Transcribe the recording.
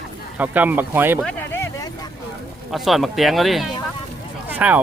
ข้าวกำบักหอยบัก เอาซ่อนบักเตียงเอาดิ เศร้า